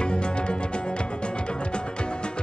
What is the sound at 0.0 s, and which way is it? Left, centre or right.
Music, left.